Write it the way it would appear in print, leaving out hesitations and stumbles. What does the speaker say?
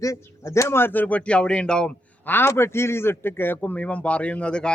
അതേമാതിരത്തെ ഒരു പെട്ടി അവിടെ ഉണ്ടാവും. ആ പെട്ടിയിൽ ഇതിട്ട് കേൾക്കും ഇവൻ പറയുന്നത്.